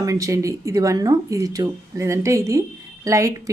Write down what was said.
Comment చేయండి. ఇది 1, ఇది 2, లేదంటే ఇది లైట్.